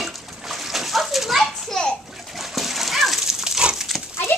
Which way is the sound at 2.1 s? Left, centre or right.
Centre.